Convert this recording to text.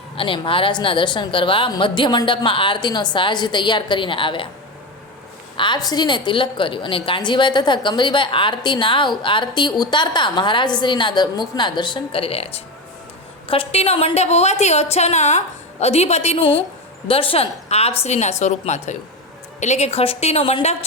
અને મહારાજના દર્શન કરવા મધ્ય મંડપમાં આરતીનો સાજ તૈયાર કરીને આવ્યા. આપશ્રીને તિલક કર્યું અને કાનજીભાઈ તથા કમરીબાઈ આરતી ઉતારતા મહારાજશ્રીના મુખના દર્શન કરી રહ્યા છે. ખષ્ટીનો મંડપ હોવાથી ઓચ્છાના અધિપતિનું દર્શન આપશ્રીના સ્વરૂપમાં થયું. એટલે કે ખષ્ટીનો મંડપ.